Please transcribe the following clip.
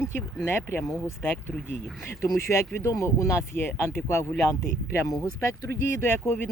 Непрямого спектру дії. Тому що, як відомо, у нас є антикоагулянти прямого спектру дії, до якого